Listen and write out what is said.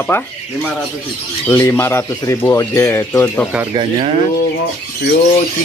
Apa? 500.000. 500.000 aja itu untuk harganya. Bio.